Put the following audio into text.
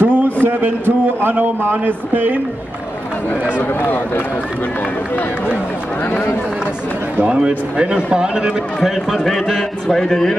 272 Anna Mane, Spain. Da haben wir jetzt eine Spanierin im Feld vertreten, zwei Italiener.